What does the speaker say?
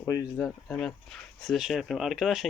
O yüzden hemen size şey yapayım. Arkadaşlar.